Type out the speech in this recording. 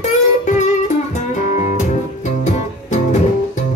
(no speech)